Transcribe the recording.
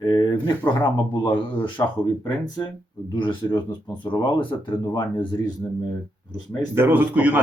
В них програма була "Шахові принци", дуже серйозно спонсорувалися, тренування з різними гросмейстерами. Для розвитку.